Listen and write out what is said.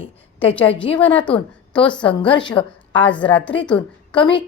त्याच्या जीवनातून तो संघर्ष आज रात्रीतून कमी.